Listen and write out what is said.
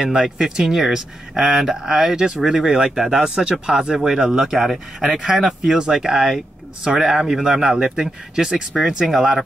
In like 15 years. And I just really, really like that. That was such a positive way to look at it. And it kind of feels like I sort of am, even though I'm not lifting, just experiencing a lot of